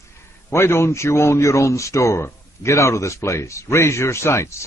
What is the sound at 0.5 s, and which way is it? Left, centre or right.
A man's voice, left.